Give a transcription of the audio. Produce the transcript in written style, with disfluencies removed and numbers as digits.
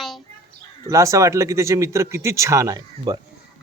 तुला असं वाटलं की त्याचे मित्र किती छान आहे. बरं.